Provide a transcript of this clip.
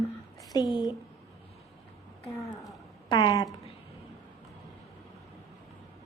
4 9 8